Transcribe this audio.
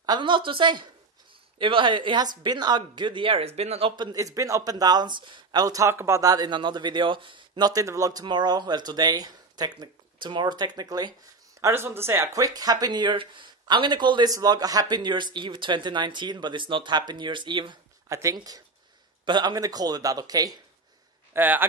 I don't know what to say. It has been a good year. It's been up and downs. I will talk about that in another video. Not in the vlog tomorrow. Well, today, tomorrow technically. I just want to say a quick Happy New Year. I'm gonna call this vlog a Happy New Year's Eve 2019, but it's not Happy New Year's Eve, I think. But I'm gonna call it that, okay? I